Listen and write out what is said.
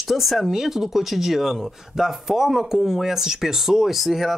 Distanciamento do cotidiano, da forma como essas pessoas se